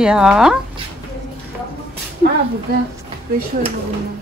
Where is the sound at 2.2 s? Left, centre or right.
Right.